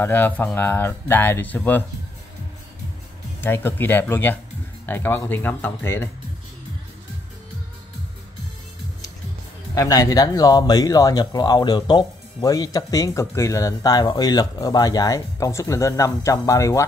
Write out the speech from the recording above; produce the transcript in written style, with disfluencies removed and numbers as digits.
Phần đài receiver đây cực kỳ đẹp luôn nha. Đây các bác có thể ngắm tổng thể này. Em này thì đánh lo Mỹ, lo Nhật, lo Âu đều tốt, với chất tiếng cực kỳ là lạnh tai và uy lực ở ba giải, công suất lên tới 530W.